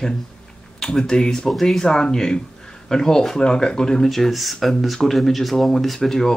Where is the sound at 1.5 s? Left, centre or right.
Centre.